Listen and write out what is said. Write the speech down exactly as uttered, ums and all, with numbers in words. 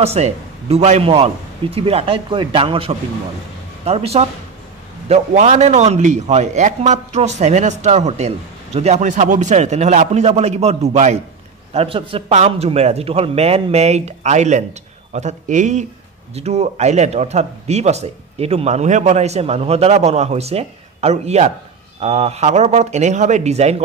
আছে ডুবাই মল, পৃথিৱীৰ আটাইতকৈ ডাঙৰ শ্বপিং মল। তাৰপিছত the one and only, হয়, একমাত্ৰ seven star hotel যদি আপুনি চাব বিচাৰে, তেনেহ'লে আপুনি যাব লাগিব ডুবাইত। তাৰপিছত আছে পাম জুমেৰা, যিটো হ'ল man made island, অৰ্থাৎ এই যিটো আইলেণ্ড অৰ্থাৎ দ্বীপ আছে, এইটো মানুহে বনাইছে, মানুহৰ দ্বাৰা বনোৱা হৈছে আৰু ইয়াত সাগৰৰ পাৰত এনেভাৱে ডিজাইন।